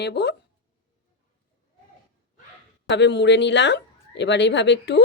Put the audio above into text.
নেব। ভাবে মুড়ে নিলাম। এবার এইভাবে একটু।